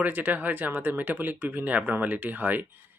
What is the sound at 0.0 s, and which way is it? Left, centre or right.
Speech, right.